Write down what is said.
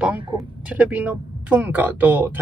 バンコクテレビの文化と。